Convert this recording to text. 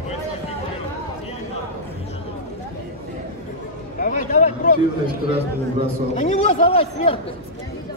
Давай, давай, Активность красному бросок. На него залазь сверху.